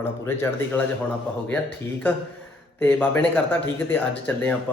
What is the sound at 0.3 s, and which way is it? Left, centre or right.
Speech, centre.